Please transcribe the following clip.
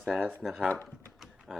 SAS นะครับ